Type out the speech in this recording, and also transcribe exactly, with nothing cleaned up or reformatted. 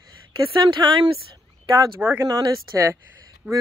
'Cause sometimes God's working on us to